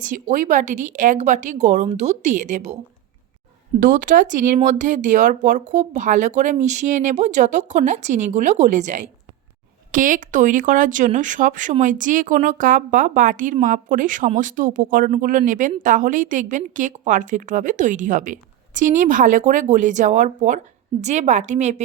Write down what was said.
ওই বাটিরই এক বাটি গরম দুধ দিয়ে দেব। দুধটা চিনির মধ্যে দেওয়ার পর খুব ভালো করে মিশিয়ে নেব যতক্ষণ না চিনিগুলো গলে যায়। কেক তৈরি করার জন্য সব সময় যে কোনো কাপ বা বাটির মাপ করে সমস্ত উপকরণগুলো নেবেন, তাহলেই দেখবেন কেক পারফেক্টভাবে তৈরি হবে। চিনি ভালো করে গলে যাওয়ার পর যে বাটি মেপে